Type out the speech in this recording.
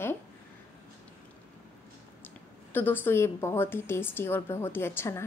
तो दोस्तों ये बहुत ही टेस्टी और बहुत ही अच्छा।